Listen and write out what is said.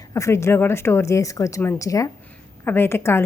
ఫ్రిడ్జ్లో కూడా స్టోర్ చేసుకోవచ్చు మంచిగా. అవి అయితే.